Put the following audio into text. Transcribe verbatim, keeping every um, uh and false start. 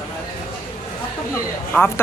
Aftab.